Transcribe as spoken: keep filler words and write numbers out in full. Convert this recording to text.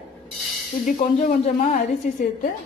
இப்படி கொஞ்சம் கொஞ்சமாக அரிசி சேர்த்து.